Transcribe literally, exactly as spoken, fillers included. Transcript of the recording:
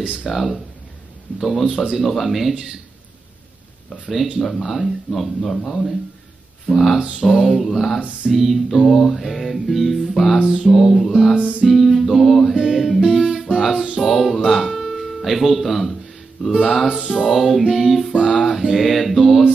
Escala. Então vamos fazer novamente para frente, normal, normal, né? Fá, Sol, Lá, Si, Dó, Ré, Mi, Fá, Sol, Lá, Si, Dó, Ré, Mi, Fá, Sol, Lá. Aí voltando. Lá, Sol, Mi, Fá, Ré, Dó,